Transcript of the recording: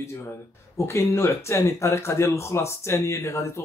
الفيديو هذا. وكاين النوع الثاني، الطريقة ديال الخلاص الثانية اللي غادي.